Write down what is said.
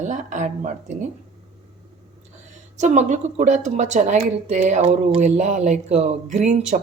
Add ಮಾಡ್ತೀನಿ. So ಮಗಳಿಗೂ ಕೂಡ ತುಂಬ ಚೆನ್ನಾಗಿರುತ್ತೆ. ಅವರು ಎಲ್ಲ ಲೈಕ್ ಗ್ರೀನ್.